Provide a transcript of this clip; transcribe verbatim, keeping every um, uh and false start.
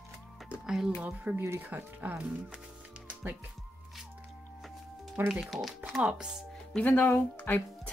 I love her beauty cut, um, like, what are they called? Pops. Even though I